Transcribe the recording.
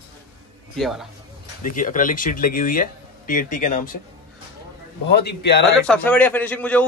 ये वाला देखिए, एक्रेलिक शीट लगी हुई है T80 के नाम से, बहुत ही प्यारा। मतलब सबसे बढ़िया फिनिशिंग मुझे।